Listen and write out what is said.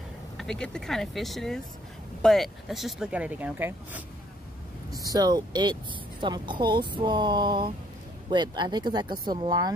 I forget the kind of fish it is, but let's just look at it again, okay? So it's some coleslaw with, I think it's like a cilantro.